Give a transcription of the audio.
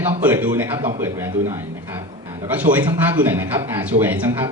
ลองเปิดดูนะครับ ลองเปิดแหวนดูหน่อยนะครับแล้วก็โชว์ให้ช่างภาพดูหน่อยนะครับโชว์แหวนให้ช่างภาพ